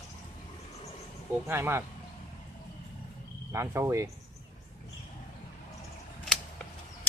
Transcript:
ปลูกง่ายมาก น้ำเชาเว